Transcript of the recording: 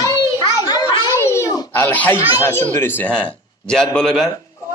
আল high. হ্যাঁ, সুন্দর হয়েছে। হ্যাঁ, জিহাদ বলো এবার।